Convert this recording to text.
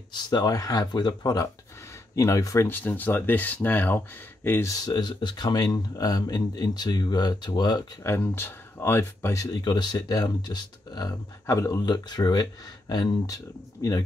That I have with a product. You know, for instance, like this now has come into work, and I've basically got to sit down and just have a little look through it and, you know,